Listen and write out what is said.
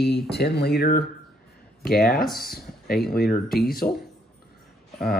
10-liter gas, 8-liter diesel.